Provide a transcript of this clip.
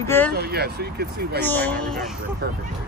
Good? So yeah, so you can see why you might not remember it perfectly.